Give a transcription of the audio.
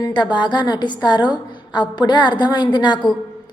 ఎంత బాగా నటిస్తారో అప్పుడే అర్థమైంది నాకు.